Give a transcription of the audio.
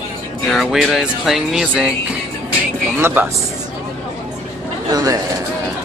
Our waiter is playing music on the bus. Over there.